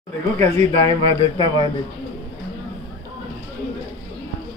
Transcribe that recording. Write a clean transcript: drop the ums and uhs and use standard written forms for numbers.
देखो कैसी दाएं बाएं देखता है, बाएं देखता।